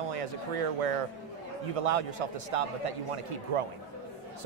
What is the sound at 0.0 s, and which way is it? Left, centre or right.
Music, right.